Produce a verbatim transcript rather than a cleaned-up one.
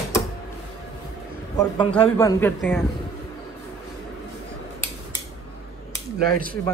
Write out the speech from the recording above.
और पंखा भी बंद करते हैं, लाइट्स भी बंद।